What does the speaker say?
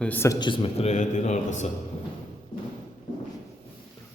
8 metrəyədir hardasa.